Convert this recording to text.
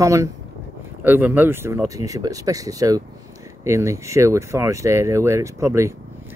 Common over most of Nottinghamshire, but especially so in the Sherwood Forest area, where it's probably